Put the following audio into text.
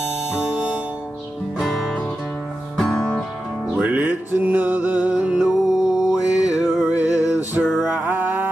Well, it's another nowhere restaurant.